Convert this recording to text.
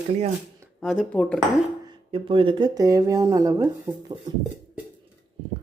இல்லையா, அது போட்டிருக்கேன். இப்போ இதுக்கு தேவையான அளவு உப்பு.